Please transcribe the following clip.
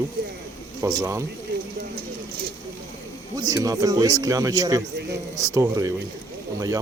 Фазан. Ціна такої скляночки 100 гривень. У наявності.